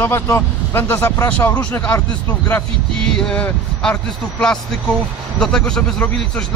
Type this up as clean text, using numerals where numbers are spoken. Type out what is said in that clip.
To będę zapraszał różnych artystów graffiti, artystów plastyków do tego, żeby zrobili coś.